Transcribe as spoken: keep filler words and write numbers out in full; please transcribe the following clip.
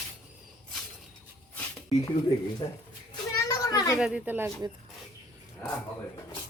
দিতে লাগবে তো। হ্যাঁ, হবে।